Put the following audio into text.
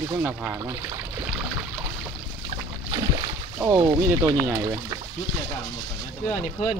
อยู่เทิงหน้าผากมัน โอ้ มีแต่ตัวใหญ่ๆ เว้ย เกลือนี่เพิ่น